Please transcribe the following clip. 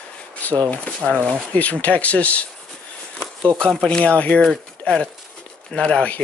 So, I don't know. He's from Texas. Little company out here, not out here.